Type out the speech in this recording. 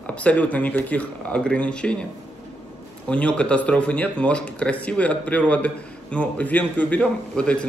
Абсолютно никаких ограничений. У нее катастрофы нет, ножки красивые от природы. Но венки уберем, вот эти.